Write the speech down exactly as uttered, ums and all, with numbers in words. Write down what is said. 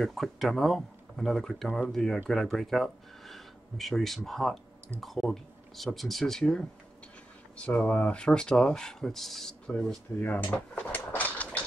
A quick demo, another quick demo of the uh, GridEye Breakout. I'm going to show you some hot and cold substances here. So uh, first off, let's play with the um,